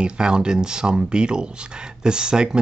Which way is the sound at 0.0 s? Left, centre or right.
Centre.